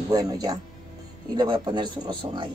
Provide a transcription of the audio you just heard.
Bueno, ya. Y le voy a poner su rosón ahí.